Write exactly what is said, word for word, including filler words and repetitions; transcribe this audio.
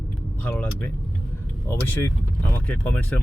ভালো লাগবে। অবশ্যই আমাকে কমেন্টসের।